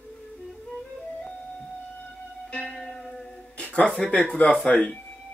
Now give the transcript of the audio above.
聞かせてください。